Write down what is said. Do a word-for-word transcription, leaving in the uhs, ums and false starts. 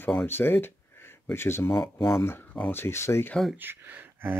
Five Z, which is a Mark one R T C coach.